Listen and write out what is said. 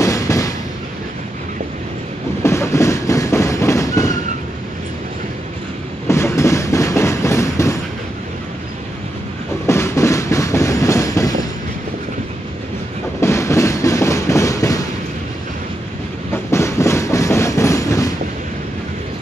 (no speech)